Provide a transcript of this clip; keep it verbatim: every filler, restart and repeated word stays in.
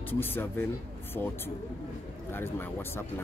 two seven four two. That is my WhatsApp number.